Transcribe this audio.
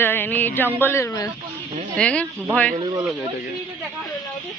জঙ্গলের ভয়। বলা যায় এটাকে।